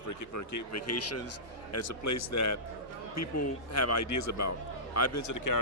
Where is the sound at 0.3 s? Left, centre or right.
Left.